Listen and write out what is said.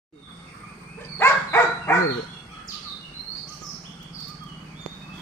Ini.